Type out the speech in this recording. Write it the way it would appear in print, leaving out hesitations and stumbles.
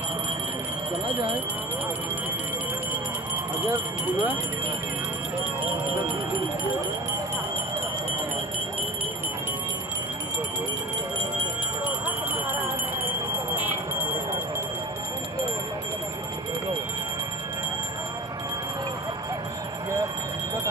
चला जाए। अगर सुना, अगर 200 रुपया।